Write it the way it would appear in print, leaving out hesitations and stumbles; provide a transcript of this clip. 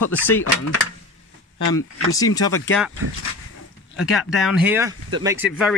Put the seat on. We seem to have a gap down here that makes it very